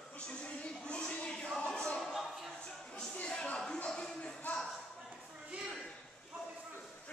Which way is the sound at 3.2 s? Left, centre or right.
Centre.